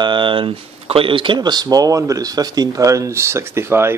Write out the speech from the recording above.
And it was kind of a small one, but it was £15.65.